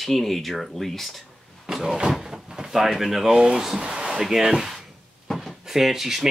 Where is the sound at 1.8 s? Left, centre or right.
Centre.